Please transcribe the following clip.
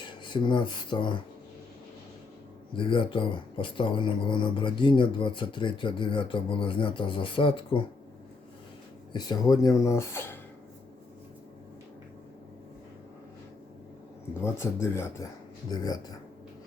17.09 поставлено було на бродіння, 23.09 було знято засадку. І сьогодні у нас 29.9.